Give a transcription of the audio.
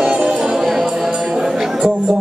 Kong.